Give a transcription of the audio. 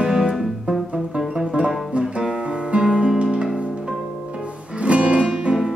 (no speech)